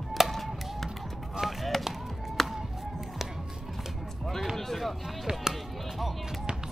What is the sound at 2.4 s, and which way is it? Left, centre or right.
Music, centre.